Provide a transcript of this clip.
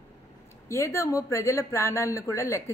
ఎదోము ప్రజల ప్రాణాలను కూడా లెక్క